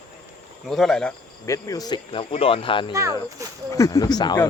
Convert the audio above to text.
หนูเท่าไหร่แล้ว เบสมิวสิกนะครับอุดรธานีนะครับ ลูกสาว